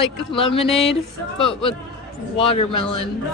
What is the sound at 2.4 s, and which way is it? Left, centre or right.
Speech, centre.